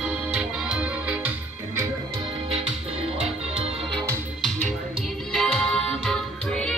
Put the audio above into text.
Give love on.